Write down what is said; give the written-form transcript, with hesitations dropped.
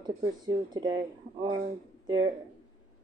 To pursue today? Are there